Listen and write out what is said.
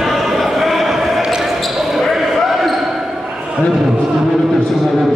Ეთერს პირველი პერსონალური.